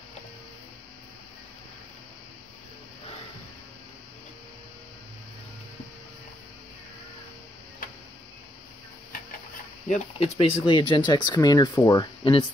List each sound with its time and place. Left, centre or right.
9.8 s speech: left